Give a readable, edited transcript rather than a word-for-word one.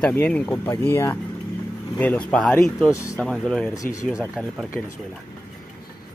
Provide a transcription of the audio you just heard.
También en compañía de los pajaritos, estamos haciendo los ejercicios acá en el Parque Venezuela.